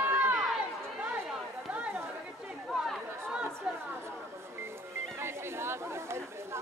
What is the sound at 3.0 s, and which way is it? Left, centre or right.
Chatter, right.